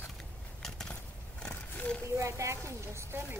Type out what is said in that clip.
We'll be right back in just a minute.